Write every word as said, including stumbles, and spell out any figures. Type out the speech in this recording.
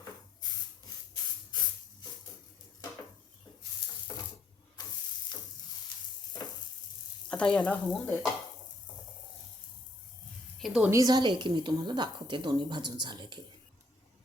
आता याला होऊन दे. हे दोन्ही झाले की मी तुम्हाला दाखवते, दोन्ही भाजून झाले की.